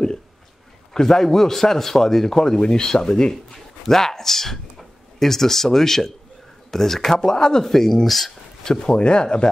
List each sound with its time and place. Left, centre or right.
0.9 s a man's voice: centre
3.5 s a man's voice: centre
7.6 s a man's voice: centre
8.6 s speech: left